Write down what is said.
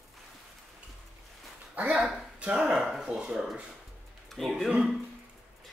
I got time for service. You do.